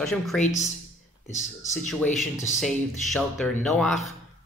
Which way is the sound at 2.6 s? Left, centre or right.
Centre.